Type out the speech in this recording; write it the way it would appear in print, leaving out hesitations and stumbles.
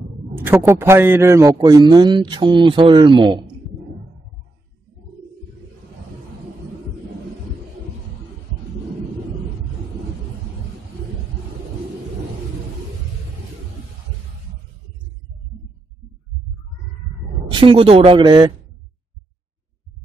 초코파이를 먹고 있는 청솔모. 친구도 오라 그래.